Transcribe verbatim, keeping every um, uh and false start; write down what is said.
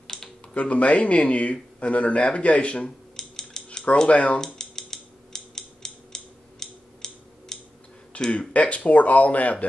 Go to the main menu and under navigation, scroll down to Export All Nav Data.